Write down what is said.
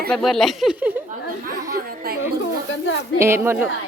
ไปเบิดเลย เฮ็ดหมดลูก